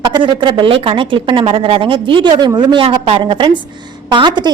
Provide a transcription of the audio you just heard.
பக்கத்தில் இருக்கிற பெல் ஐக்கானை கிளிக் பண்ண மறந்துடாதீங்க. வீடியோவை முழுமையாக பாருங்க ஃப்ரெண்ட்ஸ். பார்த்துட்டு